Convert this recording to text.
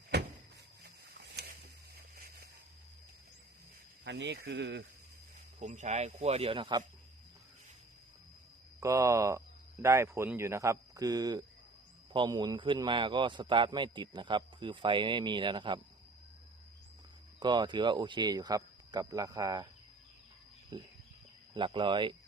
อันนี้คือ ผมใช้ขั้วเดียวนะครับ ก็ได้ผลอยู่นะครับ คือ พอหมุนขึ้นมาก็สตาร์ทไม่ติดนะครับ คือไฟไม่มีแล้วนะครับ ก็ถือว่าโอเคอยู่ครับ กับราคา หลักร้อย